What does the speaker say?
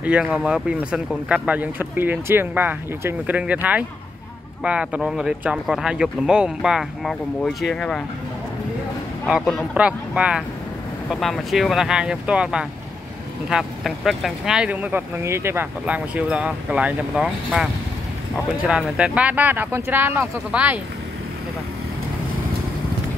យើងមកមើលពីម៉ាស៊ីនកូនកាត់បាទយើងឈុត2លានជាងបាទយើងចេញមួយគ្រឿងទៀតហើយបាទតំណរៀបចំគាត់ឲ្យយប់ល្មមបាទម៉ោង6ជាងហើយបាទអរគុណអ៊ំប្រុសបាទគាត់បានមកជាវមកហាងយើងផ្ទាល់បាទមិនថាទាំងព្រឹកទាំងថ្ងៃឬមួយគាត់ល្ងាចទេបាទគាត់ឡើងមកជាវដល់កន្លែងតែម្ដងបាទអរគុណច្រើនមែនតើបាទបាទអរគុណច្រើនបងសុខសប្បាយនេះបាទ។